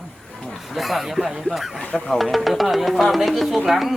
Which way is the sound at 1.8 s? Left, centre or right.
Centre.